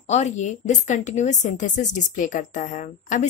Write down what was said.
और ये discontinuous synthesis display करता है। अब।